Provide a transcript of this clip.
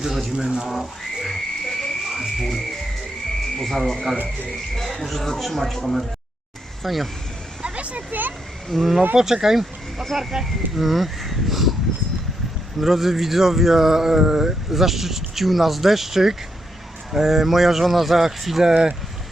Wychodzimy na dwór poza lokal. Może zatrzymać kamerę. Fajnie. A wiesz, ty? No poczekaj. Drodzy widzowie, zaszczycił nas deszczyk. Moja żona za chwilę.